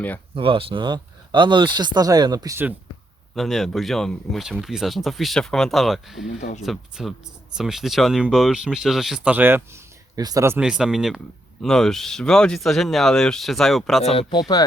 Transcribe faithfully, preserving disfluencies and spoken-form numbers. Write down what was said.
No właśnie, no. A no już się starzeje, no piszcie. No nie, bo gdzie mam, musicie mu pisać? No to piszcie w komentarzach, co, co, co myślicie o nim, bo już myślę, że się starzeje. Już coraz mniej z nami nie. No już wychodzi codziennie, ale już się zajął pracą. E, Popek.